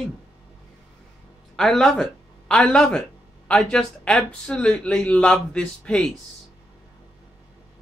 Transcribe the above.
I love it. I love it. I just absolutely love this piece.